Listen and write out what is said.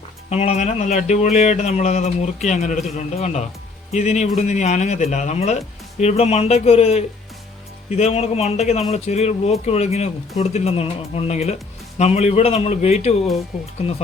നമ്മളങ്ങനെ നല്ല അടിപൊളിയായിട്ട് നമ്മളങ്ങനെ മുറുക്കി അങ്ങനെ എടുത്തിട്ടുണ്ട്. കണ്ടോ, ഇതിനി ഇവിടുന്ന് ഇനി അനങ്ങത്തില്ല. നമ്മൾ ഇവിടെ മണ്ടയ്ക്കൊരു ഇതേ കണക്ക് മണ്ടയ്ക്ക് നമ്മൾ ചെറിയൊരു ബ്ലോക്ക് ഇവിടെ ഇങ്ങനെ കൊടുത്തില്ലെന്നുണ്ടെങ്കിൽ നമ്മളിവിടെ നമ്മൾ വെയിറ്റ് കൊടുക്കുന്ന.